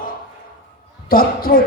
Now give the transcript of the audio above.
তত্র।